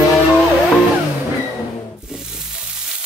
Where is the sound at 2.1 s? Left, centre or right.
Centre.